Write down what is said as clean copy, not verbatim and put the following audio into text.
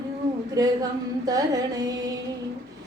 അനുഗ്രഹം തരണേ.